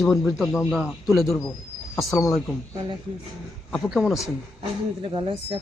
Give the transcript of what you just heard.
জীবন বৃত্তান্ত আমরা তুলে ধরবো। আসসালামু আলাইকুম। ওয়ালাইকুম আসসালাম। আপু কেমন আছেন? আলহামদুলিল্লাহ ভালো আছি।